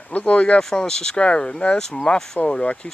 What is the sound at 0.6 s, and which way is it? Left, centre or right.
Speech, centre.